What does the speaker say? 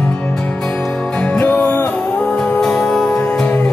No.